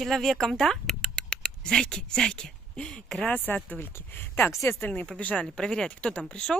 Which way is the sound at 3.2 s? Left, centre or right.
Left.